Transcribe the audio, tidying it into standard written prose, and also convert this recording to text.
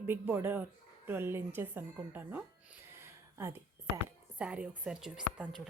Big border 12 inches అనుకుంటాను. అది శారీ ఒకసారి చూపిస్తాను చూడండి.